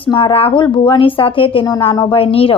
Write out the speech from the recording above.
રાહુલ ભુવાની સાથે તેનો નાનો ભાઈ નીરવ.